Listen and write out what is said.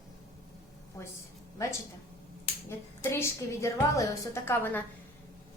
Ось, бачите? Я трішки відірвала, і ось отака вона.